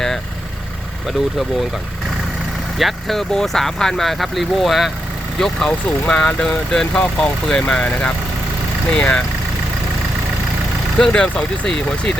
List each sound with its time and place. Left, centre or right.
1.0 s speech: centre
2.7 s speech: centre
5.4 s speech: centre
7.8 s speech: left
10.9 s speech: centre